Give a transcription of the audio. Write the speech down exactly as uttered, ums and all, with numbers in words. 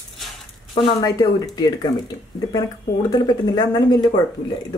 അപ്പോൾ നന്നായിട്ട് ഉരുട്ടിയെടുക്കാൻ പറ്റും. ഇതിപ്പോൾ എനിക്ക് കൂടുതൽ പറ്റുന്നില്ല, എന്നാലും വലിയ കുഴപ്പമില്ല. ഇത്.